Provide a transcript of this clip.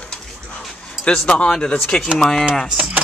This is the Honda that's kicking my ass.